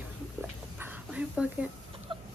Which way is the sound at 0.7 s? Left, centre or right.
Centre.